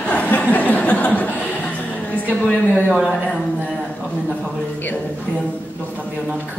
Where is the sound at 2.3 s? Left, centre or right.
Centre.